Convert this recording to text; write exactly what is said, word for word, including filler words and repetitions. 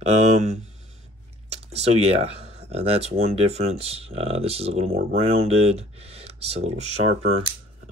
Um, so yeah, uh, that's one difference. Uh, this is a little more rounded. It's a little sharper.